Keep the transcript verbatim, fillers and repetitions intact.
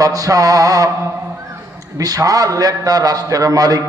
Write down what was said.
বাদশাহ, বিশাল একটা রাষ্ট্রের মালিক।